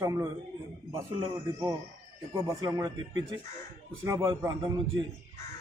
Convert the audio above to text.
బస్సుల్లో డిపో ఎక్కువ బస్సులను కూడా తెప్పించి హుస్నాబాద్ ప్రాంతం నుంచి.